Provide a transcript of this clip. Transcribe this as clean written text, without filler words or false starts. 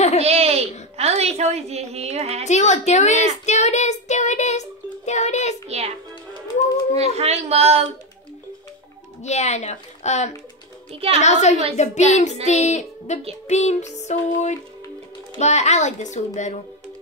Yay! How many toys do you have? See, look, there it is, there it is, there it is, there it is. Yeah. High mode. Yeah, I know. And also the beam stick, the beam sword. But I like the sword better.